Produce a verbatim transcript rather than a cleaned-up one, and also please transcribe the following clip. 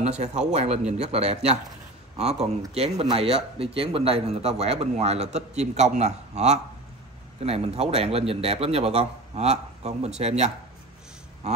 Nó sẽ thấu quang lên nhìn rất là đẹp nha. Đó, còn chén bên này á, đi chén bên đây là người ta vẽ bên ngoài là tích chim công nè. Đó, cái này mình thấu đèn lên nhìn đẹp lắm nha bà con. Đó, con mình xem nha. Đó.